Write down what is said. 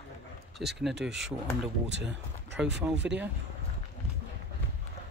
Just going to do a short underwater profile video.